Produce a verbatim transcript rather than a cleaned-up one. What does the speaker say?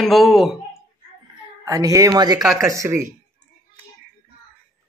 भाऊ आणि हे माझे काकाश्री.